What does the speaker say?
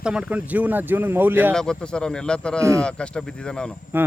ಅರ್ಥ ಮಾಡ್ಕೊಂಡು ಜೀವನದ ಮೌಲ್ಯ ಎಲ್ಲ ಗೊತ್ತು ಸರ್. ಅವ್ನು ಎಲ್ಲ ಥರ ಕಷ್ಟ ಬಿದ್ದಿದ್ದಾನೆ ಅವನು.